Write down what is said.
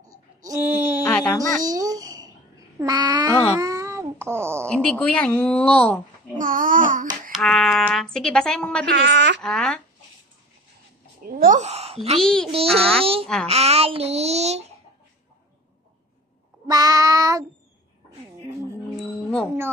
Ah, tama. Ma. Go. Hindi go yan. Ngo. Ngo. Ah, sige, basahin mong mabilis. Ah. Lu. Li. Li. A. Ah. Ali. Bag. Ngo. No.